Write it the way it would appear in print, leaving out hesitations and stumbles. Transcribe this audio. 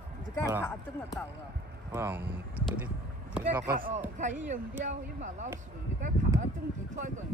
而家卡中就到啊。可能嗰啲而家卡哦，卡一样标，伊嘛老顺，而家卡啊中几块个。